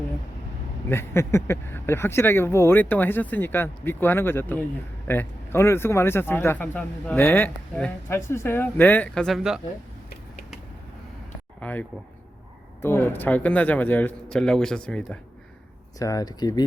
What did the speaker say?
네. 아주 확실하게 뭐 오랫동안 하셨으니까 믿고 하는 거죠 또. 예, 예. 네. 오늘 수고 많으셨습니다. 아, 감사합니다. 네. 네. 잘 쓰세요. 네, 감사합니다. 네. 아이고, 또 잘 끝나자마자 연락 오셨습니다. 자, 이렇게.